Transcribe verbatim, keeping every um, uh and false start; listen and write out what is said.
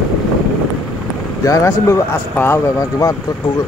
Jalan sih beraspal memang, cuma.